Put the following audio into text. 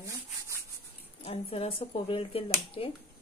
आणि जरासं खोबरेल तेल लावते.